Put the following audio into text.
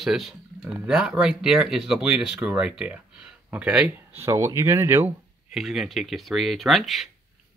That right there is the bleeder screw right there. Okay, so what you're going to do is you're going to take your 3/8 wrench.